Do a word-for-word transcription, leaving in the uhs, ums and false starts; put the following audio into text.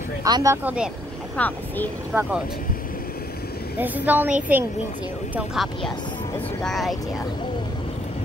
I'm buckled in. I promise. See, it's buckled. This is the only thing we do. Don't copy us. This is our idea.